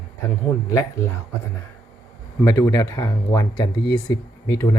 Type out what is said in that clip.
ทั้งหุ้นและลาวพัฒนา มาดูแนวทางวันจันทร์ที่ 20 มิถุน